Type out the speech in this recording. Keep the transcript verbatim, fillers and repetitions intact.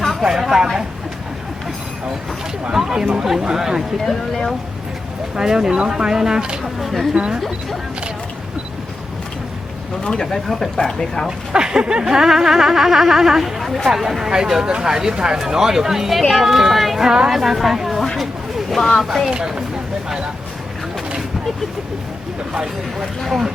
ใส่น้ำตาลไหม เตรียมมือถือถ่ายคลิป เร็ว ไปเร็วเดี๋ยวน้องไปแล้วนะอย่าช้า น้องๆอยากได้ภาพแปลกๆไหมครับ ใครเดี๋ยวจะถ่ายรีบถ่ายหน่อยเนาะเดี๋ยวพี่ ไปไปไป บอกสิ ไม่ไปละ จะไปด้วย โอ้